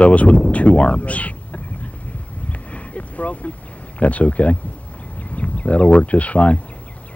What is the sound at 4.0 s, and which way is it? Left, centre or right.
Speech, left.